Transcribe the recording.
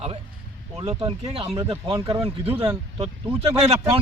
હવે ઓલો તને કે અમૃતે ફોન કરવાનું કીધું તને, તો તું ચમ કે ફોન?